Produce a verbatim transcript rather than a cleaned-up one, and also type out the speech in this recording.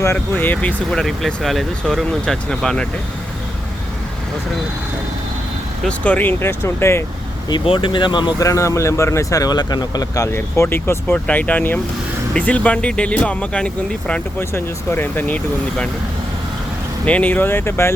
వరకు ఏ పీస్ కూడా రీప్లేస్ కాలేదు. షోరూమ్ నుంచి వచ్చిన బానట్టే. అవసరం లేదు. చూసుకోరి. ఇంట్రెస్ట్ ఉంటే ఈ బోర్డు మీద మా ముగ్గురు అన్నదమ్ముల నెంబర్ ఉన్నాయి సార్. ఎవరికన్నా ఒకళ్ళకి కాల్ చేయండి. Ford EcoSport titanium diesel బండి ఢిల్లీలో అమ్మకానికి ఉంది. ఫ్రంట్ పొజిషన్ చూసుకోరు, ఎంత నీట్గా ఉంది బండి. నేను ఈరోజు అయితే బయలు.